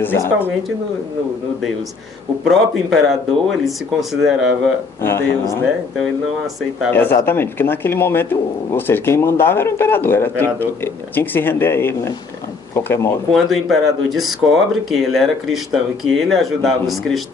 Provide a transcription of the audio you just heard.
Principalmente no Deus. O próprio imperador, ele se considerava um Deus, né? Então ele não aceitava. Exatamente, porque naquele momento, ou seja, quem mandava era o imperador, tinha que se render a ele, né? De qualquer modo. E quando o imperador descobre que ele era cristão e que ele ajudava os cristãos,